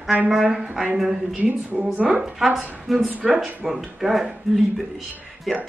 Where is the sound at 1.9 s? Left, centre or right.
Right.